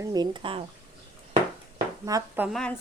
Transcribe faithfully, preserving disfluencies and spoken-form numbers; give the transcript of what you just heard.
มันเหม็นคาว หมักประมาณ